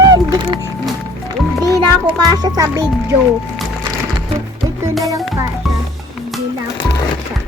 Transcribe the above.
Hindi na ako kasya sa video. Ito na lang kasya. Hindi na ako kasya.